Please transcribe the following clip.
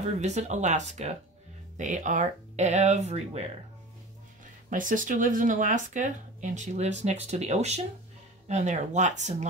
Ever visit Alaska, they are everywhere. My sister lives in Alaska, and she lives next to the ocean, and there are lots and